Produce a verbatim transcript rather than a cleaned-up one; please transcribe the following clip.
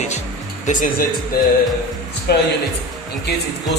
This is it, the spare unit, in case it goes.